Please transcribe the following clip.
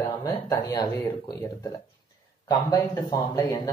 தனியாகவே இருக்கும் எர்த்தில். கம்பைன்டு ஃபார்ம்ல என்ன